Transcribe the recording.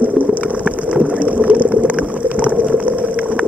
(no speech)